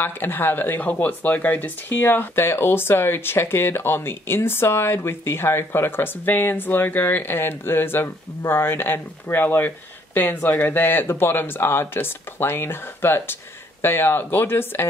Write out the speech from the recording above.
And have the Hogwarts logo just here. They're also checkered on the inside with the Harry Potter Cross Vans logo, and there's a maroon and yellow Vans logo there. The bottoms are just plain, but they are gorgeous.